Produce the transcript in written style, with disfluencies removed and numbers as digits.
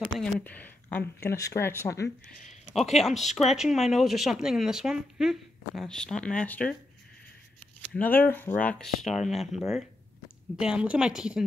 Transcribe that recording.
Something, and I'm gonna scratch something. Okay, I'm scratching my nose or something in this one. Stuntmaster. Another Rockstar member. Damn, look at my teeth in